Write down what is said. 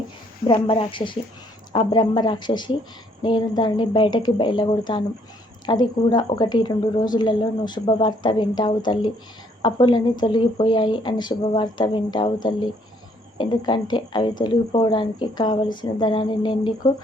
బ్రహ్మరాక్షసి. ఆ బ్రహ్మరాక్షసి నేను దానిని బయటకి వెళ్ళగొడతాను. అది కూడా 1-2 రోజులలో నువ్వు శుభవార్త వింటావు తల్లి. అప్పులన్నీ తొలగిపోయాయి అని శుభవార్త వింటావు తల్లి. ఎందుకంటే అవి తొలగిపోవడానికి కావలసిన ధనాన్ని నేను నీకు.